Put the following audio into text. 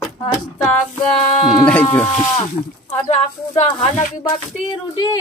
Astaga. Ini itu. Ada aku udah lagi batiru di.